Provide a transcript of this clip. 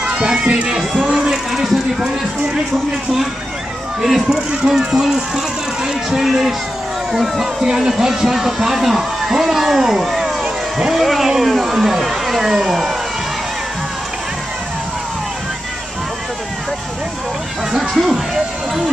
Das ist so, dann ist ja die volles Publikum mitmacht. Wenn das Publikum voll Partner eingestellt ist und fragt sich an der Veranstalter Partner. Hallo! Hallo! Hallo! Was sagst du?